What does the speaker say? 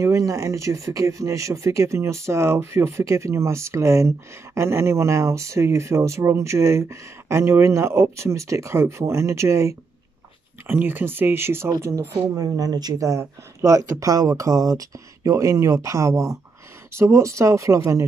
You're in that energy of forgiveness. You're forgiving yourself. You're forgiving your masculine and anyone else who you feel has wronged you. And you're in that optimistic, hopeful energy. And you can see she's holding the full moon energy there, like the power card. You're in your power. So what's self-love energy?